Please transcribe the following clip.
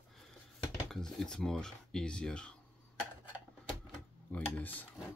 because it's more easier like this.